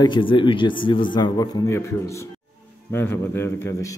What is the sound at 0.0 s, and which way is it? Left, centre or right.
A man's voice, centre.